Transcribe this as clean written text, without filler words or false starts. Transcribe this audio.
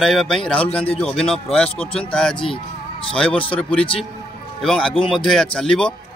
ପାଇଁ ରାହୁଲ ଗାନ୍ଧୀ ଯେଉଁ ଅଭିନବ ପ୍ରୟାସ କରୁଛନ୍ତି, ତାହା ଆଜି 100 ବର୍ଷରେ ପୂରିଛି ଏବଂ ଆଗକୁ ମଧ୍ୟ ଏହା ଚାଲିବ।